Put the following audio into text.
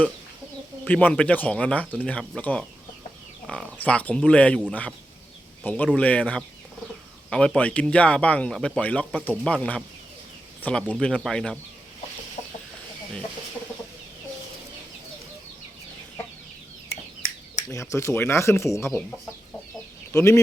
พี่ม่อนเป็นเจ้าของแล้วนะตัวนี้นะครับ แล้วก็ ฝากผมดูแลอยู่นะครับ ผมก็ดูแลนะครับ เอาไปปล่อยกินหญ้าบ้างเอาไปปล่อยล็อกผสมบ้างนะครับ สลับหมุนเวียนกันไปนะครับ นี่ครับสวยๆนะขึ้นฝูงครับผม ตัวนี้มี